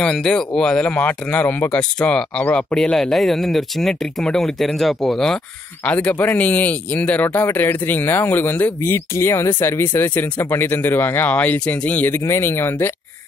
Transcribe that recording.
வந்து அதெல்லாம் மாற்றுனா ரொம்ப கஷ்டம் அவ்வளோ அப்படியெல்லாம் இல்லை. இது வந்து இந்த ஒரு சின்ன ட்ரிக் மட்டும் உங்களுக்கு தெரிஞ்சால் போதும். அதுக்கப்புறம் நீங்கள் இந்த ரொட்டாவேட்டர் எடுத்துட்டிங்கன்னா உங்களுக்கு வந்து வீட்லேயே வந்து சர்வீஸ் ஏதாச்சும் இருந்துச்சுன்னா பண்ணி தந்துடுவாங்க. ஆயில் சேஞ்சிங் எதுக்குமே நீங்கள் வந்து